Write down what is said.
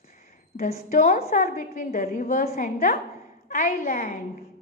The stones are between the rivers and the island.